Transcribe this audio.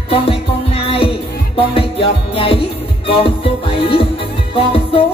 Con này con này, con này giọt nhảy, con số 7, con số.